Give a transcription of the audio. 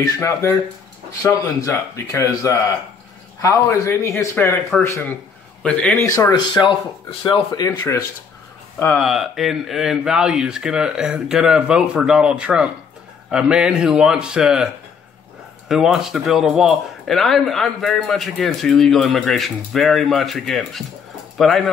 Out there, something's up, because how is any Hispanic person with any sort of self-interest and values gonna vote for Donald Trump, a man who wants to build a wall? And I'm very much against illegal immigration, very much against. But I know.